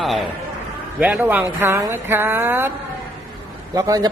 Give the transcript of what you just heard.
แวะระหว่างทางนะครับ เรากำลังจะ